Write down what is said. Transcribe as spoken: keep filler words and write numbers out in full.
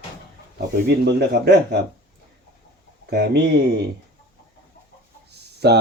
เอาไปวิ่นเบิ่งนะครับเด้อครับ ก็มี